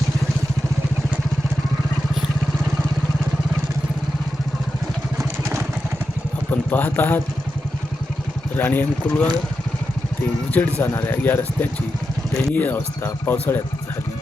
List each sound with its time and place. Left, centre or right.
6.5 s speech: left
8.5 s speech: left
10.5 s speech: left